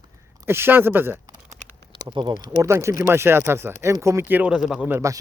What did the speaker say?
Eşeğin sıpası. Bak bak bak. Oradan kim kim aşağıya atarsa. En komik yeri orası bak Ömer. Bak.